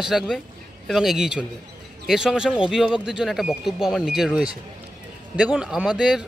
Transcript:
রাখবে এবং এগিয়ে চলবে। এর সঙ্গে সঙ্গে অভিভাবকদের জন্য একটা বক্তব্য আমার নিজের রয়েছে। দেখুন, আমাদের